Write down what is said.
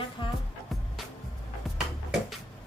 นะคะ